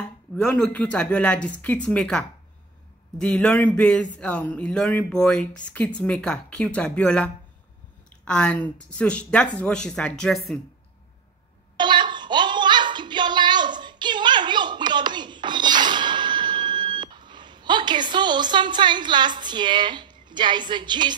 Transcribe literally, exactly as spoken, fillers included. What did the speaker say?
We all know Cute Abiola, the skit maker, the Ilorin based um, Ilorin boy skit maker, Cute Abiola. And so she, that is what she's addressing. Ọmọ ask Biola out kí n má rí òpin ọdún yìí. Okay, so sometimes last year there is a gist.